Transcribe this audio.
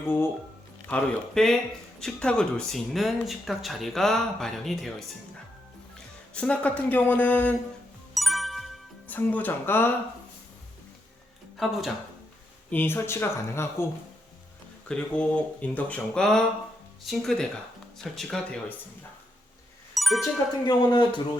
그리고 바로 옆에 식탁을 놓을 수 있는 식탁 자리가 마련이 되어 있습니다. 수납 같은 경우는 상부장과 하부장이 설치가 가능하고, 그리고 인덕션과 싱크대가 설치가 되어 있습니다. 1층 같은 경우는.